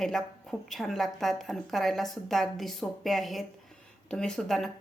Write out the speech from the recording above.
खायला खूप छान लागतात आणि करायलासुद्धा अगदी सोपे आहेत. तुम्हीसुद्धा नक्की.